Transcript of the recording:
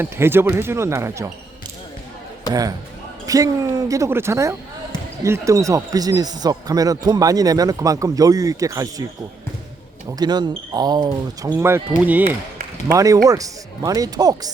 대접을 해주는 나라죠. 예. 비행기도 그렇잖아요. 1등석, 비즈니스석 하면은 돈 많이 내면은 그만큼 여유 있게 갈 수 있고, 여기는 정말 돈이 money works, money talks.